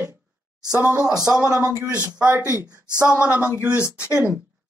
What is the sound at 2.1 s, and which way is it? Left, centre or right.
Speech, centre.